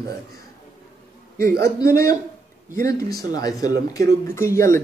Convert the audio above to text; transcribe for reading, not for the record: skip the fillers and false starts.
Yooyu àdduna la yam. Yenent bi sallallahu alayhi wa sallam keroog bi koy Yàlla.